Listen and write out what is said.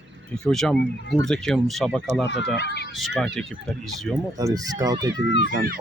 Peki hocam, buradaki musabakalarda da scout ekipler izliyor mu? Tabii scout ekibimizden.